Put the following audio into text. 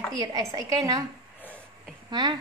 ទៀតអីស្អីគេហ្នឹងណា?